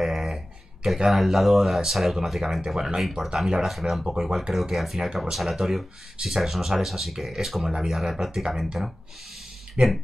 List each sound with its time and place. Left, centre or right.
0.0 s a sound: centre
0.8 s speech: centre
9.8 s speech: right